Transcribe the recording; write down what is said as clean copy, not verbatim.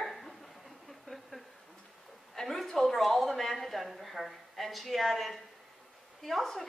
And Ruth told her all the man had done for her, and she added, "He also